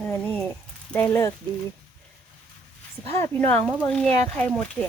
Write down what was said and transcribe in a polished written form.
มื้อนี้ได้ฤกษ์ดี สิพาพี่น้องมาเบิ่งแหย่ไข่มดแดง